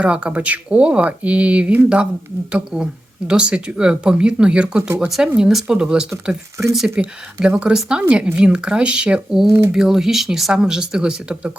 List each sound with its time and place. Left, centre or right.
0.0 s speech: centre
9.5 s speech: right
9.7 s speech: centre